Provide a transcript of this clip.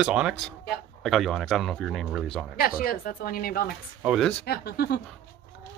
This Onyx? Yep. I call you Onyx. I don't know if your name really is Onyx. Yeah, she is. That's the one you named Onyx. Oh, it is? Yeah.